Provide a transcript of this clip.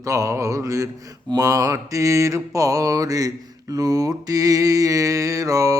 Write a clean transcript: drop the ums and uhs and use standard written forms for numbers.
তলের মাটির পরে লুটিয়ে।